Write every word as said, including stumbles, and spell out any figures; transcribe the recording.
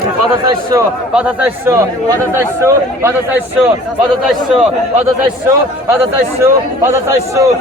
পাঁচ হাজার চারশো, পাঁচ হাজার চারশো, পাঁচ হাজার চারশো, পাঁচ হাজার চারশো, পাঁচ হাজার চারশো, পাঁচ হাজার চারশো, পাঁচ হাজার চারশো, পাঁচ হাজার চারশো।